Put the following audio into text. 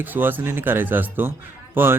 सुवासिनीने करायचा असतो, पण.